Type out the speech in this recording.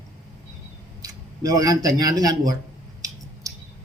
ไม่ว่างานแต่งงานหรืองานบวช